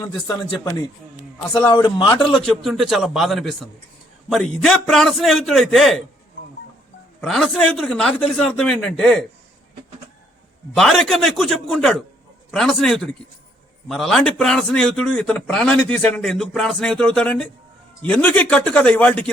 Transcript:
ఇస్తానని చెప్పని అసలు ఆవిడ మాటల్లో చెప్తుంటే చాలా బాధ అనిపిస్తుంది. మరి ఇదే ప్రాణ స్నేహితుడైతే, ప్రాణ స్నేహితుడికి నాకు తెలిసిన అర్థం ఏంటంటే భార్య కన్నా ఎక్కువ చెప్పుకుంటాడు ప్రాణ స్నేహితుడికి. మరి అలాంటి ప్రాణ స్నేహితుడు ఇతని ప్రాణాన్ని తీశాడంటే ఎందుకు ప్రాణ స్నేహితుడు అవుతాడండి? ఎందుకు ఈ కట్టు కదా ఇవాళకి?